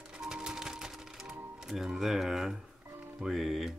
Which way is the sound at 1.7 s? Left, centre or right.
Centre.